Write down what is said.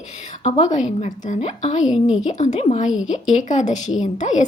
ಅವಾಗ ಏನು ಮಾಡ್ತಾನೆ, ಆ ಹೆಣ್ಣಿಗೆ ಅಂದರೆ ಮಾಯೆಗೆ ಏಕಾದಶಿ ಅಂತ.